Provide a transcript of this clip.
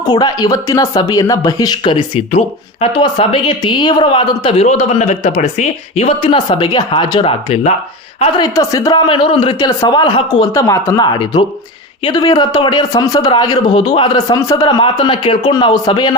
ಕೂಡ ಇವತ್ತಿನ ಸಭೆಯನ್ನ ಬಹಿಷ್ಕರಿಸಿದ್ರು ಅಥವಾ ಸಭೆಗೆ ತೀವ್ರವಾದಂಥ ವಿರೋಧವನ್ನು ವ್ಯಕ್ತಪಡಿಸಿ ಇವತ್ತಿನ ಸಭೆಗೆ ಹಾಜರಾಗಲಿಲ್ಲ. ಆದರೆ ಇತ್ತ ಸಿದ್ದರಾಮಯ್ಯನವರು ಒಂದು ರೀತಿಯಲ್ಲಿ ಸವಾಲ್ ಹಾಕುವಂತ ಮಾತನ್ನ ಆಡಿದ್ರು. ಯದುವೀರ್ ದತ್ತ ಒಡೆಯರ್ ಸಂಸದರಾಗಿರಬಹುದು, ಆದರೆ ಸಂಸದರ ಮಾತನ್ನ ಕೇಳ್ಕೊಂಡು ನಾವು ಸಭೆಯನ್ನ